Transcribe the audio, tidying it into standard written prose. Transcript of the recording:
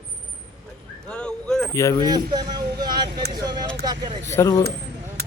यावेळी सर्व.